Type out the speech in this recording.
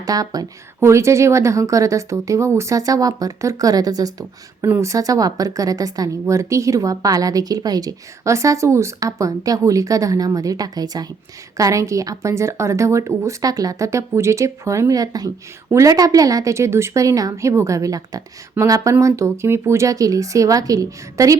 आता आपण होळीचं जेव्हा दहन करत असतो तेव्हा ऊसाचा वापर तर करतच असतो, पण ऊसाचा वापर करत असताना वरती हिरवा पाला देखील पाहिजे. असाच ऊस आपण त्या होलिका दहनामध्ये टाकायचा आहे, कारण की आपण जर अर्धवट ऊस टाकला तर त्या पूजेचे फळ मिळत नाही, उलट आपल्याला त्याचे दुष्परिणाम हे भोगावे लागतात. मग आपण म्हणतो की मी पूजा केली, सेवा केली तरी.